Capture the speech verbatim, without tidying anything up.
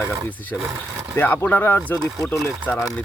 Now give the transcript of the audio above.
টাকা পিস হিসেবে। তো আপনারা যদি পটলের চারা নিতে